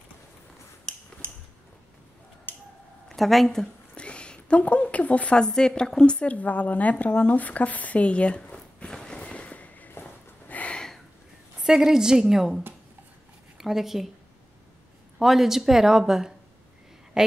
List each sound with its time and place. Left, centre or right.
2.5 s finger snapping: left
3.1 s a woman's voice: centre
3.9 s a sound: left
5.4 s a woman's voice: centre
9.1 s fireworks: left
10.5 s a sound: left
11.6 s a woman's voice: centre
15.1 s a woman's voice: centre